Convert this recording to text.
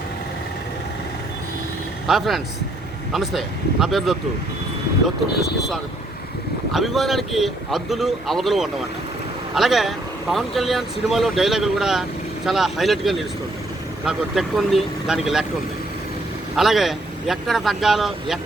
Hi friends, నమస్తే. నా పేరు దత్తు. దత్తు న్యూస్కి స్వాగతం. అభిమానానికి అద్దులు అవధులు ఉండవంట. అలాగే పవన్ కళ్యాణ్ సినిమాలో డైలాగులు కూడా చాలా హైలైట్గా నిలుస్తుంది. నాకు తెక్కు ఉంది, దానికి లెక్క ఉంది. అలాగే ఎక్కడ తగ్గాలో.